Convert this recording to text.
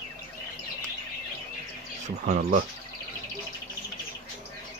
سبحان الله.